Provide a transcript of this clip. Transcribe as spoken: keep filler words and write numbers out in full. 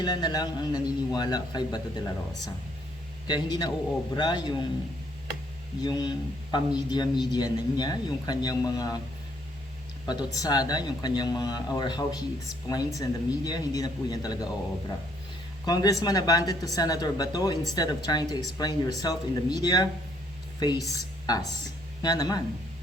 Na lang ang naniniwala kay Bato de la Rosa. Kaya hindi na uobra yung yung pamedya-media na niya, yung kanyang mga patutsada, yung kanyang mga, or how he explains in the media, hindi na po yan talaga uobra. Congressman Abante to Senator Bato, instead of trying to explain yourself in the media, face us. Nga naman.